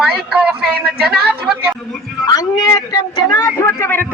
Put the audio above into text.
Mic off ചെയ്യുന്ന ജനാധിപത്യം, അങ്ങേയറ്റം ജനാധിപത്യ വിരുദ്ധ.